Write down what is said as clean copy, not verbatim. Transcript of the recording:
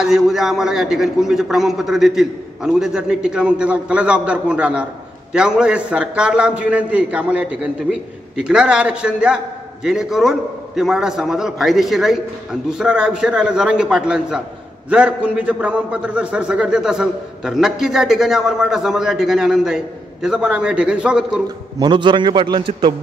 आज हे उद्या आम्हाला या ठिकाणी कुणबीचे प्रमाणपत्र देतील आणि उद्या जर नाही टिकला मग त्याला जबाबदार कोण राहणार? त्यामुळे हे सरकारला आमची विनंती आहे की आम्हाला या ठिकाणी तुम्ही टिकणारं आरक्षण द्या, जेणेकरून ते मराठा समाजाला फायदेशीर राहील. आणि दुसरा विषय राहिला जरांगे पाटलांचा, जर कुणबीचे प्रमाणपत्र जर सरसकट देत असेल तर नक्कीच या ठिकाणी आम्हाला मराठा समाजाला या ठिकाणी आनंद आहे, त्याचं पण आम्ही या ठिकाणी स्वागत करू. मनोज जरांगे पाटलांची तब्बल.